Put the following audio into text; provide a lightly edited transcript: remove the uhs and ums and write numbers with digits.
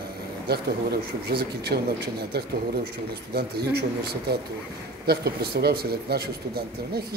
Дехто говорив, що вже закінчив навчання, дехто говорив, що вони студенти іншого університету, дехто представлявся як наші студенти. У них